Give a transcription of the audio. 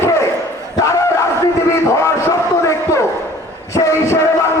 তারা রাজনীতিবিদ হওয়ার স্বপ্ন দেখত, সেই শেরে বাংলা।